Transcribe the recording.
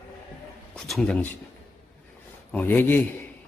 구청장실. 얘기.